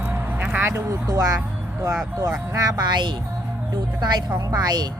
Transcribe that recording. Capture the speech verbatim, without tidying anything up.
นะคะ ดูตัวตัวตัวหน้าใบ ดูใต้ท้องใบ